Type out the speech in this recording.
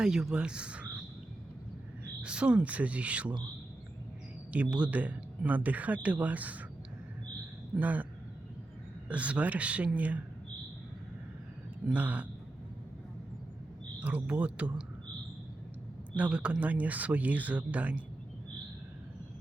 Вітаю вас! Сонце зійшло і буде надихати вас на звершення, на роботу, на виконання своїх завдань.